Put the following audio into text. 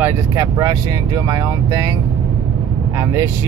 I just kept brushing and doing my own thing. And this